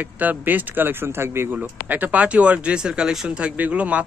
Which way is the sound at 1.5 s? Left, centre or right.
Right.